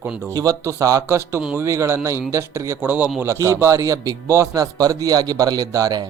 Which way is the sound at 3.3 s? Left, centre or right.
Right.